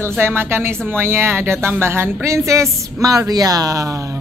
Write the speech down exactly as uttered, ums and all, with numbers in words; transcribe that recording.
Selesai makan nih semuanya, ada tambahan Princess Maria.